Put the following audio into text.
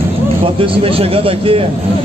Enquanto isso, vem chegando aqui.